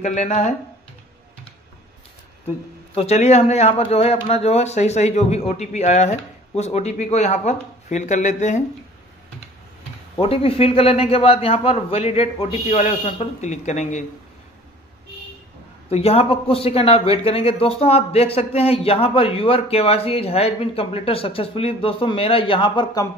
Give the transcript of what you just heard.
कर लेना है। तो चलिए हमने यहाँ पर जो है अपना जो है सही सही जो भी OTP आया है उस OTP को यहाँ पर फिल कर लेते हैं। OTP fill कर लेने के बाद यहाँ पर वैलिडेट OTP वाले ऑप्शन पर क्लिक करेंगे। तो यहाँ पर कुछ सेकंड आप वेट करेंगे। दोस्तों आप देख सकते हैं यहाँ पर your KYC is has been completed successfully। दोस्तों मेरा यहाँ पर